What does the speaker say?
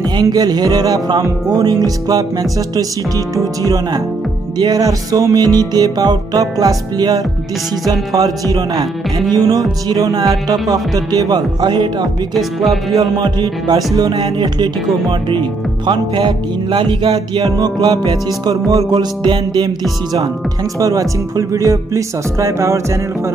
Angel Herrera from own English club Manchester City to Girona. There are so many they bought top class player this season for Girona, and you know Girona are top of the table ahead of biggest club Real Madrid, Barcelona and Atletico Madrid. Fun fact, in La Liga there no club has scored more goals than them this season. Thanks for watching full video. Please subscribe our channel for